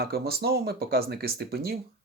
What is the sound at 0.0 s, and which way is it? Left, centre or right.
Speech, right.